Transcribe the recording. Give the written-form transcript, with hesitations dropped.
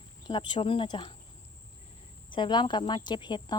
รับชมนะจ๊ะ สายลำกลับมาเก็บเห็ดเนาะ